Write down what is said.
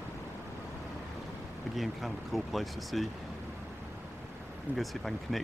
Again, kind of a cool place to see. I'm gonna go see if I can connect.